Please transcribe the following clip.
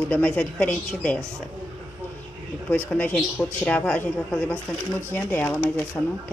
Mas é diferente dessa. Depois, quando a gente for tirar, a gente vai fazer bastante mudinha dela, mas essa não tem.